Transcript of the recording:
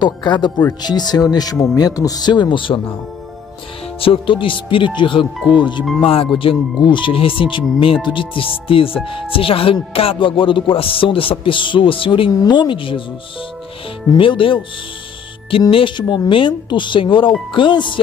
Tocada por Ti, Senhor, neste momento, no seu emocional. Senhor, todo espírito de rancor, de mágoa, de angústia, de ressentimento, de tristeza, seja arrancado agora do coração dessa pessoa, Senhor, em nome de Jesus. Meu Deus, que neste momento o Senhor alcance